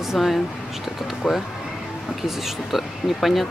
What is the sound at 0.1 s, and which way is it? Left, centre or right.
Speech, centre.